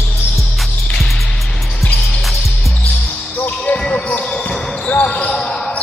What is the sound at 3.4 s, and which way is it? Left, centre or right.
Basketball bounce, left.